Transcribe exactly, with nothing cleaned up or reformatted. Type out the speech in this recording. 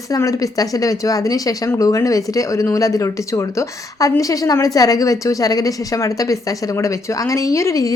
നമ്മളൊരു പിസ്താശല് വെച്ചു. അതിനുശേഷം ഗ്ലൂ ഗണ്ണ് വെച്ചിട്ട് ഒരു നൂല് അതിൽ ഒട്ടിച്ചു കൊടുത്തു. അതിനുശേഷം നമ്മൾ ചിറക് വെച്ചു. ചിറകിന് ശേഷം അടുത്ത പിസ്താശലും കൂടെ വെച്ചു. അങ്ങനെ ഈ ഒരു രീതിയിൽ.